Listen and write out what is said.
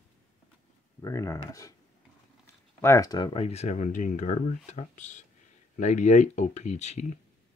Very nice. Last up, 87 Gene Gerber, Topps. And 88 O-Pee-Chee.